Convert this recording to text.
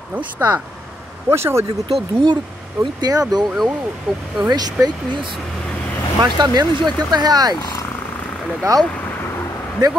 Não está. Poxa, Rodrigo, tô duro. Eu entendo, eu respeito isso. Mas tá menos de R$ 80. Tá legal?